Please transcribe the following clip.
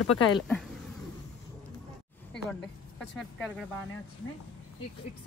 మిరపకాయలు ఇగోండి, పచ్చిమిరపకాయలు కూడా బాగానే వచ్చినాయి. ఇటు.